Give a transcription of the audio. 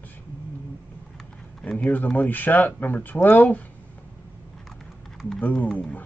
And here's the money shot, number 12. Boom.